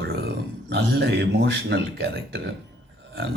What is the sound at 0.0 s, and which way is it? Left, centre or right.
Speech, right.